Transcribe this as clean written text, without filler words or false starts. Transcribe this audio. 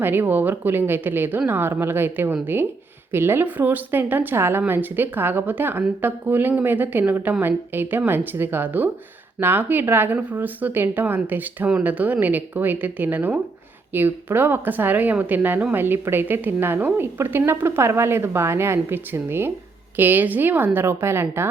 మరీ over cooling అయితే లేదు, నార్మల్గా అయితే ఉంది. పిల్లలు ఫ్రూట్స్ తినటం చాలా మంచిది. కాకపోతే అంత కూలింగ్ మీద తినటం అయితే మంచిది కాదు. నాకు ఈ డ్రాగన్ ఫ్రూట్స్ తినటం అంత ఇష్టం ఉండదు. నేను ఎక్కువ అయితే తినను. ఎప్పుడో ఒక్కసారో ఏమో తిన్నాను, మళ్ళీ ఇప్పుడైతే తిన్నాను. ఇప్పుడు తిన్నప్పుడు పర్వాలేదు, బాగానే అనిపించింది. కేజీ 100 రూపాయలంట.